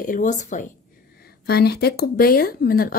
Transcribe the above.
الوصفة. فهنحتاج كوباية من.